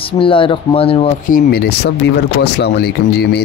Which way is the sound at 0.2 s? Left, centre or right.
Centre.